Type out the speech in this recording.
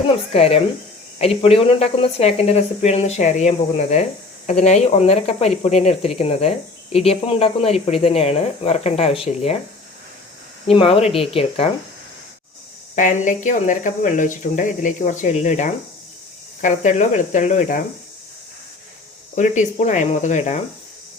നമസ്കാരം. അരിപ്പൊടി കൊണ്ടുണ്ടാക്കുന്ന സ്നാക്കിന്റെ റെസിപ്പിയാണ് ഷെയർ ചെയ്യാൻ പോകുന്നത്. അതിനായി 1.5 കപ്പ് അരിപ്പൊടിയാണ് എടുത്തിരിക്കുന്നത്. ഇടിയപ്പം ഉണ്ടാക്കുന്ന അരിപ്പൊടി തന്നെയാണ്, വറക്കേണ്ട ആവശ്യമില്ല. ഇനി മാവ് റെഡിയാക്കി എടുക്കാം. പാനിലേക്ക് 1.5 കപ്പ് വെള്ളം ഒഴിച്ചിട്ടുണ്ട്. ഇതിലേക്ക് കുറച്ച് എള്ള് ഇടാം. കറുത്തെള്ളോ വെളുത്തെള്ളോ ഇടാം. 1 ടീസ്പൂൺ അയമോദകം ഇടാം.